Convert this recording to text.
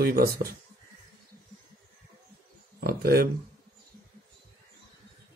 2 বছর। অতএব।